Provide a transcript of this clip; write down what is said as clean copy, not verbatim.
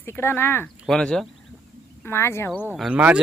तिकडं ना. कोणाच्या? माझ्या हो. आणि माझ्या.